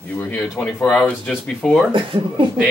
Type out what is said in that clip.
You were here 24 hours just before.